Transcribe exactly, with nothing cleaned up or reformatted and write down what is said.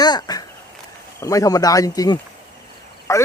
มันไม่ธรรมดาจริงๆ